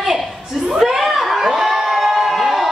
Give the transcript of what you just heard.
주세요!